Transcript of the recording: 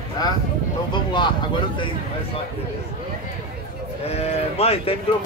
Né? Então vamos lá, agora eu tenho, olha só que beleza. Mãe, tem microfone.